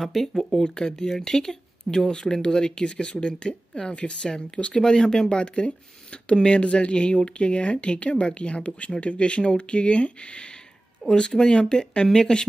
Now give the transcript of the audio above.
पे वो आउट कर दिया है, ठीक है, जो स्टूडेंट 2021 के स्टूडेंट थे फिफ्थ सेम के। उसके बाद यहाँ पे हम बात करें तो मेन रिजल्ट यही आउट किया गया है, ठीक है। बाकी यहाँ पे कुछ नोटिफिकेशन आउट किए गए हैं। और उसके बाद यहाँ पे MA।